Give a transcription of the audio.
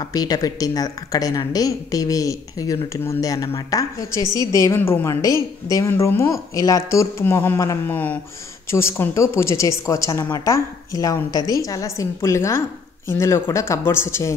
పీట పెట్టింది అక్కడేనండి, TV unit ముందే అన్నమాట. ఇది వచ్చేసి దేవుని రూమ్ అండి. దేవుని రూము ఇలా తూర్పు మొహం మనము చూసుకుంటూ పూజ చేసుకోవచ్చు అన్నమాట. ఇలా ఉంటుంది చాలా సింపుల్గా. ఇందులో కూడా కబ్బోర్డ్స్.